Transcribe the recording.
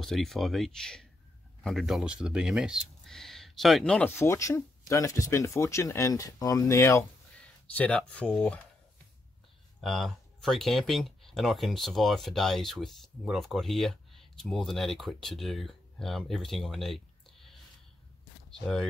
$35 each, $100 for the BMS. So not a fortune, don't have to spend a fortune, and I'm now set up for free camping, and I can survive for days with what I've got here. It's more than adequate to do everything I need. So.